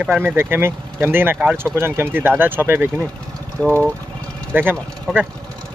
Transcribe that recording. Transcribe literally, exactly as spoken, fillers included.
ପାରମି ଦେଖେମି କେମିତି କିନା କାର୍ଡ଼ ଛପୁଛନ୍, କେମିତି ଦାଦା ଛପେଇବେ କିନି, ତ ଦେଖେମା। ଓକେ।